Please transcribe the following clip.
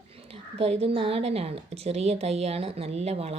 അപ്പോൾ ഇത് നാടനാണ്, ചെറിയ തൈയാണ്, നല്ല വള.